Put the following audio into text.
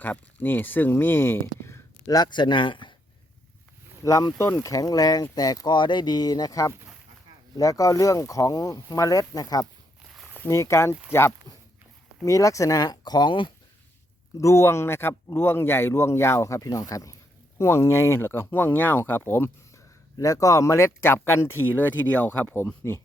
ครับนี่ซึ่งมี ลักษณะ ลำต้นแข็งแรงแต่กอได้ดีนะครับ แล้วก็เรื่องของเมล็ดนะครับ มีการจับ มีลักษณะของ รวงนะครับรวงใหญ่รวงยาวครับพี่น้องครับ ห่วงใหญ่แล้วก็ห่วงยาวครับผม แล้วก็เมล็ดจับกันถี่เลยทีเดียวครับผมนี่